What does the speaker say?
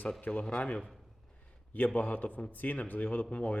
кг, є багатофункційним, за його допомогою.